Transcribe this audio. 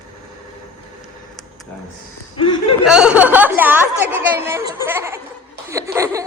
Last ഒക്കെ കഴിഞ്ഞ.